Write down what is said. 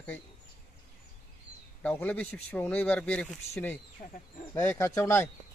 दाउखौलाय बेसे फिसिबावनो, एबार बेरेखौ फिसिनै। नै खाथियाव नाय।